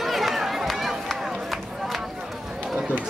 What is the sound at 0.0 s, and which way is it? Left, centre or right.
Run, centre.